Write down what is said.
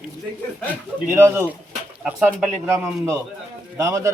ఈరోజు అక్సాన్పల్లి గ్రామంలో దామోదర్.